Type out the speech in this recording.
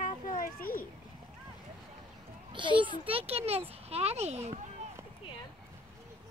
Caterpillars eat? He's sticking his head in.